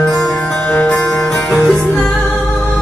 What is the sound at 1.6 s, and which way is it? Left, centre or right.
Music, centre.